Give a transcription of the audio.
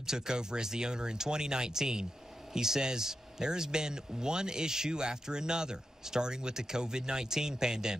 Took over as the owner in 2019. He says there has been one issue after another, starting with the COVID-19 pandemic.